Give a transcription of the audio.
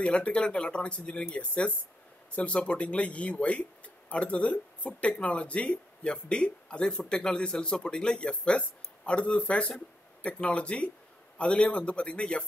Electrical and electronics engineering SS, self சப்போர்ட்டிங்கில் EY, அடுத்தது food technology FD, அதே food technology self சப்போர்ட்டிங்கில் FS, அடுத்தது fashion technology அதிலே வந்து பார்த்தீங்கன்னா.